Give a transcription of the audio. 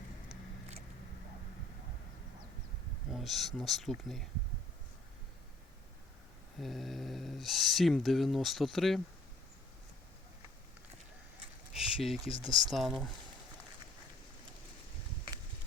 Ось наступний. 7,93. Ще якісь достану.